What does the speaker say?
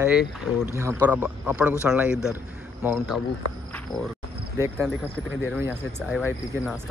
और यहाँ पर अब अपन को चढ़ना है इधर माउंट आबू, और देखते हैं देखा कितनी देर में यहाँ से चाय वाय पी के नाश्ता।